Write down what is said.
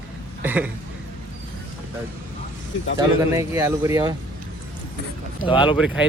ચાલુ કરી નાખી આલુપુરી હવે. તો આલુપુરી ખાઈ.